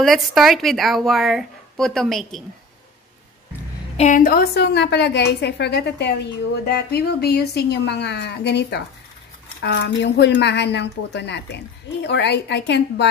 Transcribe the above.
Let's start with our puto making. And also nga pala guys, I forgot to tell you that we will be using yung mga ganito. Yung hulmahan ng puto natin. Or I can't buy.